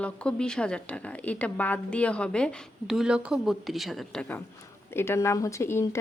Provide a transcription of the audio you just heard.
লক্ষ 20,000 টাকা। এটা বাদ দিয়ে হবে 2,32,000 টাকা। এটার নাম হচ্ছে।